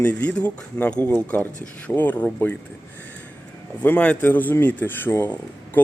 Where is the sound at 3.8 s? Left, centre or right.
Centre.